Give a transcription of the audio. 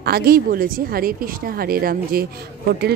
আগেই বলেছি হরে কৃষ্ণ হরে রাম যে হোটেল।